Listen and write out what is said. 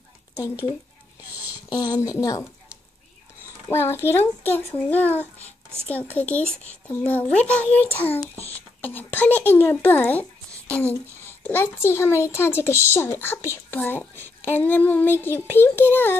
Thank you. And no. Well, if you don't get some Girl Scout cookies, then we'll rip out your tongue and then put it in your butt, and then let's see how many times you can shove it up your butt, and then we'll make you pink it up.